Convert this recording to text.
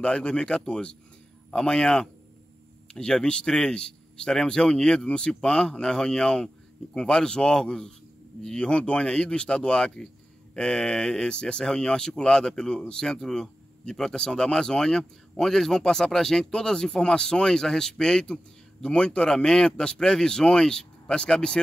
Em 2014. Amanhã, dia 23, estaremos reunidos no CIPAM, na reunião com vários órgãos de Rondônia e do Estado do Acre, essa reunião articulada pelo Centro de Proteção da Amazônia, onde eles vão passar para a gente todas as informações a respeito do monitoramento, das previsões para as cabeceiras.